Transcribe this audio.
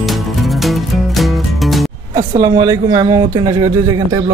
আসসালামু আলাইকুম, আমি মোহাম্মদ নাসির, যেখান থেকে।